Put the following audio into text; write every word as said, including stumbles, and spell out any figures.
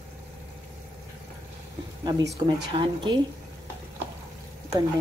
अभी इसको मैं छान के कंटेनर।